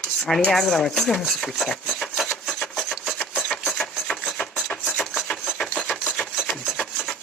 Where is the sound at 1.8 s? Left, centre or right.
Centre.